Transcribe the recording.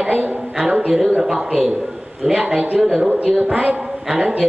អីអានោះជារឿងរបស់គេ។ អ្នកដែលជឿនរកជឿប្រែតអានោះជា